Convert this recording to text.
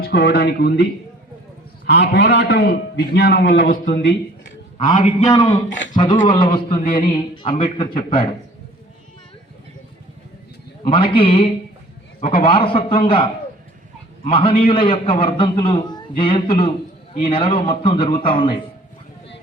కోవడానికి ఉంది. ఆ పోరాటం విజ్ఞానం వల్ల వస్తుంది, ఆ విజ్ఞానం చదువు వల్ల వస్తుంది అని అంబేద్కర్ చెప్పాడు. మనకి ఒక వారసత్వంగా మహనీయుల యొక్క వర్ధంతులు, జయంతులు ఈ నెలలో మొత్తం జరుగుతూ ఉన్నాయి.